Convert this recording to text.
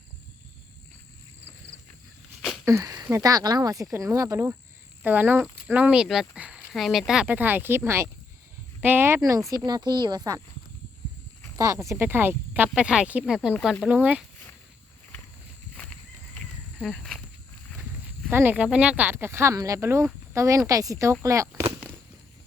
แม่ตากำลังว่าสิขึ้นเมือป้าลุง แต่ว่าน้องมิดว่าให้แม่ตาไปถ่ายคลิปให้แป๊บหนึ่ง 10 นาทีว่าซั่น ตาก็สิไปถ่าย กลับไปถ่ายคลิปให้เพิ่นก่อนป้าลุงเอ้ย ตอนนี้ก็บรรยากาศก็ค่ำแล้วป้าลุง ตะเว็นใกล้สิตกแล้ว